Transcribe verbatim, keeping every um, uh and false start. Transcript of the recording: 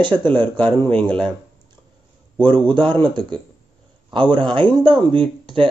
மேஷத்தில் இருக்காருன்னு வைங்களேன், ஒரு உதாரணத்துக்கு அவர் ஐந்தாம் வீட்டை.